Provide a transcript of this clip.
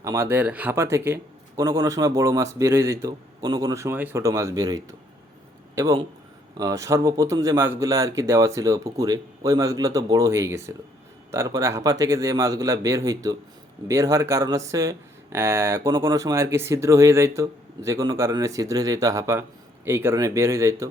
আমাদের হাঁপা থেকে কোনো কোনো সময় বড় মাছ বের হয়ে যেত, কোনো কোনো সময় ছোটো মাছ বের হইতো। এবং সর্বপ্রথম যে মাছগুলো আর কি দেওয়া ছিল পুকুরে, ওই মাছগুলো তো বড় হয়ে গেছিলো। তারপরে হাঁপা থেকে যে মাছগুলা বের হইতো, বের হওয়ার কারণ হচ্ছে কোনো কোনো সময় আর কি ছিদ্র হয়ে যাইতো, যে কোনো কারণে ছিদ্র হয়ে যাইতো হাঁপা, এই কারণে বের হয়ে যাইতো।